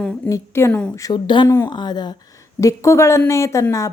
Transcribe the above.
ನಿತ್ಯನೂ ಶುದ್ಧನೂ ಆದ ದಿಕ್ಕುಗಳನ್ನೇ ತನ್ನ.